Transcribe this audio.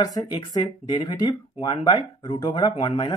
X এর derivative one by root over of one minus।